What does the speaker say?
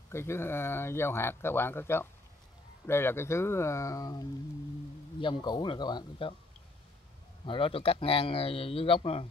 Cái thứ gieo hạt các bạn các cháu. Đây là cái thứ dông cũ này các bạn các cháu. Hồi đó tôi cắt ngang dưới gốc nó.